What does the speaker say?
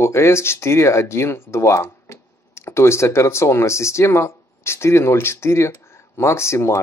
OS 4.1.2. То есть операционная система 4.0.4 максимально.